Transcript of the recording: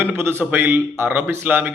പൊതുസഭയിൽ Arab ഇസ്ലാമിക